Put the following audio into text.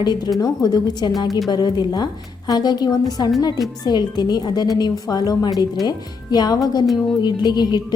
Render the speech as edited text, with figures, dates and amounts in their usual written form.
ಮಾಡಿದ್ರೂ ಹುದುಗು ಚೆನ್ನಾಗಿ ಬರೋದಿಲ್ಲ. ಹಾಗಾಗಿ ಒಂದು ಸಣ್ಣ ಟಿಪ್ಸ್ ಹೇಳ್ತೀನಿ, ಅದನ್ನು ನೀವು ಫಾಲೋ ಮಾಡಿದರೆ ಯಾವಾಗ ನೀವು ಇಡ್ಲಿಗೆ ಹಿಟ್ಟು